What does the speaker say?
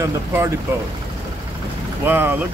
On the party boat. Wow, look.